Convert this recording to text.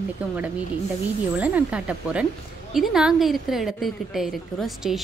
இன்றைக்கு உங்களோட இந்த வீடியோவில் நான் காட்ட போகிறேன். இது நாங்கள் இருக்கிற இடத்துக்கிட்ட இருக்கிற ஸ்டேஷன்.